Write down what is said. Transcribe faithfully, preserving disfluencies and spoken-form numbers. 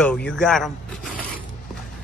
You got 'em.